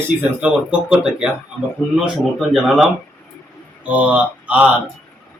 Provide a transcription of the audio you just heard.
Fans ক্লাবের পক্ষ থেকে আমরা পূর্ণ সমর্থন জানালাম। আর।